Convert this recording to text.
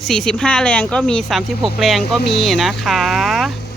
45 แรงก็มี 36 แรงก็มีนะคะ